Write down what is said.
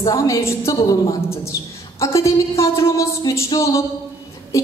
Daha mevcutta bulunmaktadır. Akademik kadromuz güçlü olup